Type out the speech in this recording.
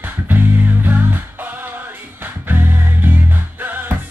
Viva, ore, pregue, dance.